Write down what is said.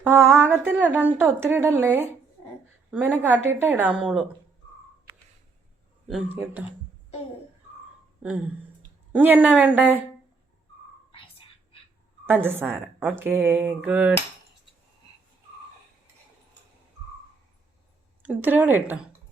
പാകത്തിന് ഇടണ്ട, ഒത്തിരി ഇടല്ലേ. അമ്മേനെ കാട്ടിയിട്ടേ ഇടാമോളൂ. ഇട്ടോ. ഇനി എന്നാ വേണ്ടേ? പഞ്ചസാര. Okay, good. ഇത്തിരി കൂടെ ഇട്ടോ.